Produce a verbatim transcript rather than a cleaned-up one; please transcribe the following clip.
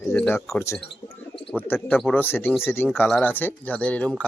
এই যে ডাক করছে, প্রত্যেকটা পুরো setting setting colour আছে, যাদের এরকম।